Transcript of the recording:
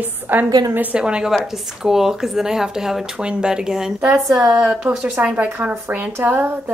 I'm gonna miss it when I go back to school because then I have to have a twin bed again. That's a poster signed by Connor Franta,